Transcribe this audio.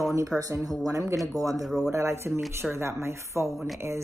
The only person who, when I'm gonna go on the road, I like to make sure that my phone is